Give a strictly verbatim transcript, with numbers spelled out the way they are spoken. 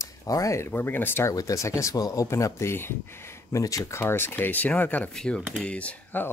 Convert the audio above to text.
All right, where are we gonna start with this? I guess we'll open up the miniature cars case. You know, I've got a few of these. Uh-oh.